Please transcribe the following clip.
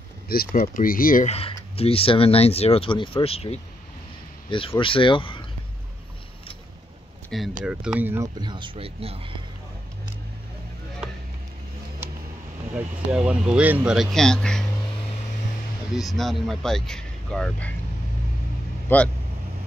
This property here, 3790 21st Street, is for sale, and they're doing an open house right now. I'd like to say I want to go in, but I can't. At least not in my bike garb. But